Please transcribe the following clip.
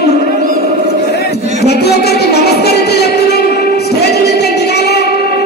ప్రతి ఒక్కరికి నమస్కరించి చెప్తున్నాం, స్టేజ్ మీద దిగాల.